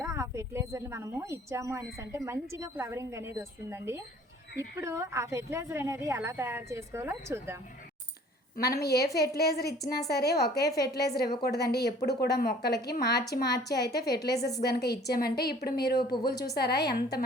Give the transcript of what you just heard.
ఆ ఫెర్టిలైజర్ని మనము ఇచ్చాము అనేసి అంటే మంచిగా ఫ్లవరింగ్ అనేది వస్తుందండి. ఇప్పుడు ఆ ఫెర్టిలైజర్ అనేది ఎలా తయారు చేసుకోవాలో చూద్దాం. మనం ఏ ఫెర్టిలైజర్ ఇచ్చినా సరే ఒకే ఫెర్టిలైజర్ ఇవ్వకూడదండి. ఎప్పుడు కూడా మొక్కలకి మార్చి మార్చి అయితే ఫెర్టిలైజర్స్ కనుక ఇచ్చామంటే, ఇప్పుడు మీరు పువ్వులు చూసారా ఎంత